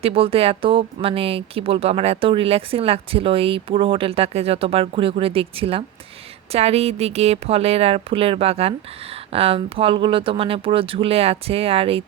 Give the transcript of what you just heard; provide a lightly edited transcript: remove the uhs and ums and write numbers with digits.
বলতে এত মানে কি বলবো, আমার এত রিল্যাক্সিং লাগছিল এই পুরো হোটেলটাকে যতবার ঘুরে ঘুরে দেখছিলাম। চারিদিকে ফলের আর ফুলের বাগান, ফলগুলো তো মানে পুরো ঝুলে আছে। আর এই